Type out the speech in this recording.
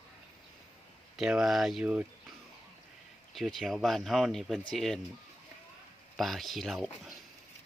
แต่ว่าอยู่แถวบ้านเฮานี่เพิ่นสิเอิ้น ปลาขี้เหลา